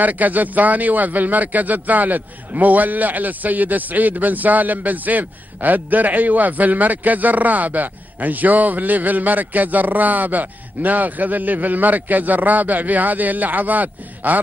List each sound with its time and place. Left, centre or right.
0.0 s a man's voice: right